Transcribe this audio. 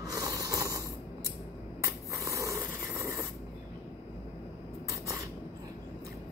(no speech)